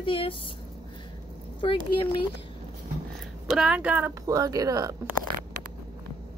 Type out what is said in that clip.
This. Forgive me. But I gotta plug it up.